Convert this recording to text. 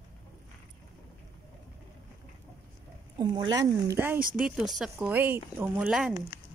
Umulan guys dito sa Kuwait, umulan.